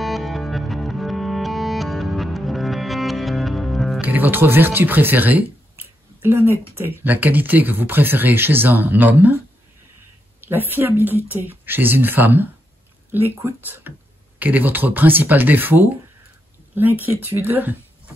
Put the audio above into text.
Quelle est votre vertu préférée? L'honnêteté. La qualité que vous préférez chez un homme? La fiabilité. Chez une femme? L'écoute. Quel est votre principal défaut? L'inquiétude.